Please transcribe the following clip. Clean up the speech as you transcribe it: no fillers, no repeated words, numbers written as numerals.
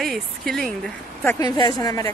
Isso, que lindo. Tá com inveja, né, Maria?